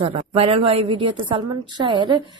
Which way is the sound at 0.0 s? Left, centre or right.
Right.